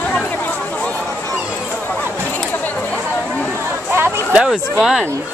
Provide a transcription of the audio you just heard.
That was fun.